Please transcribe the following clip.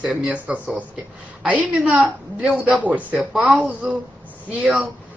Вместо соски, а именно для удовольствия. Паузу, сел.